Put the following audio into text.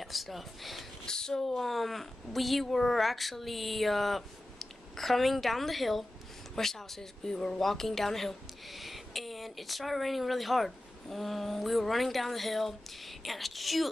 Stuff. So, we were actually coming down the hill where his house is. We were walking down the hill, and it started raining really hard. We were running down the hill, and a huge,